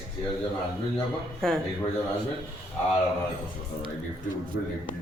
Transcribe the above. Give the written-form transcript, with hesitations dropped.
Chair যখন আসবেন, যখন এরপরে যখন আসবেন, আর আপনার কষ্ট হবে না, লিফটে উঠবেন, লিফটে।